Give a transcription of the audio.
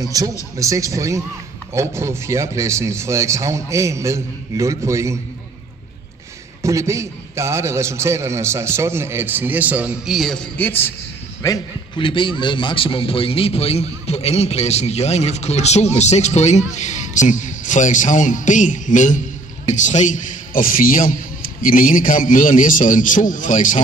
2 med 6 point, og på fjerdepladsen Frederikshavn A med 0 point. Pulje B, der artede resultaterne sig sådan, at Næsodden IF 1 vandt pulje B med maksimum point 9 point. På andenpladsen Hjørring FK 2 med 6 point. Frederikshavn B med 3 og 4. I den ene kamp møder Næsodden 2 Frederikshavn.